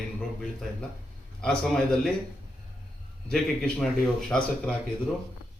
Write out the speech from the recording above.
Road ಬೀಳ್ತಾ ಇಲ್ಲ. ಆ ಸಮಯದಲ್ಲಿ ಜೆ.ಕೆ. ಕೃಷ್ಣಾರೆಡ್ಡಿ ಅವರು ಶಾಸಕರಾಗಿದ್ದರು.